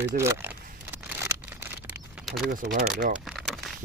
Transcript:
它这个手排饵料。